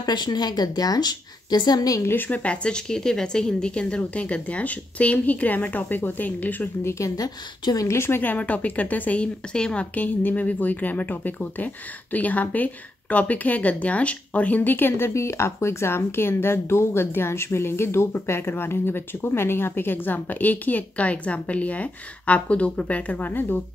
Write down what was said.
प्रश्न है गद्यांश। जैसे हमने इंग्लिश में पैसेज किए थे वैसे हिंदी के अंदर होते हैं गद्यांश। सेम ही ग्रामर टॉपिक होते हैं इंग्लिश और हिंदी के अंदर। जो हम इंग्लिश में ग्रामर टॉपिक करते हैं सही सेम आपके हिंदी में भी वही ग्रामर टॉपिक होते हैं। तो यहाँ पे टॉपिक है गद्यांश और हिंदी के अंदर भी आपको एग्जाम के अंदर दो गद्यांश मिलेंगे, दो प्रिपेयर करवाने होंगे बच्चे को। मैंने यहाँ पे एक एग्जाम्पल, एक ही एक का एग्जाम्पल लिया है, आपको दो प्रिपेयर करवाना है, दो।